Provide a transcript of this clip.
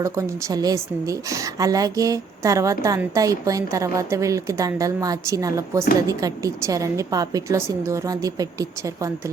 కొంచెం చలేసింది. అలాగే తర్వాత అంతా అయిపోయిన తర్వాత వీళ్ళకి దండలు మార్చి నల్లపూసలు అది కట్టించారండి. పాపిట్లో సింధూరం అది పెట్టించారు పంతులు.